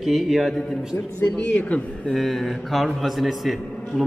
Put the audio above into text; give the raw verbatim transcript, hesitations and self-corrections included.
Türkiye'ye iade edilmiştir. dört yüz elliye yakın e, Karun hazinesi bulunmaktadır.